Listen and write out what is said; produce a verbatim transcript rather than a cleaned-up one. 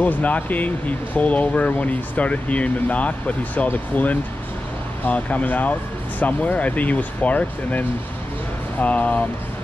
It was knocking. He pulled over when he started hearing the knock, but he saw the coolant uh, coming out somewhere. I think he was parked, and then um,